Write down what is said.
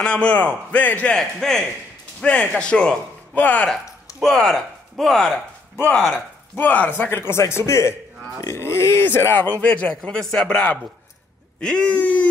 Na mão. Vem, Jack, vem. Vem, cachorro. Bora, bora, bora, bora, bora. Será que ele consegue subir? Ih, será? Vamos ver, Jack. Vamos ver se você é brabo. Ih!